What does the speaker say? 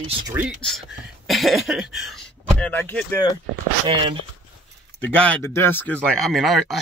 These streets. And I get there, and the guy at the desk is like, I mean, I